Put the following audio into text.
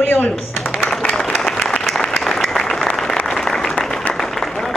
Πολύ όλους.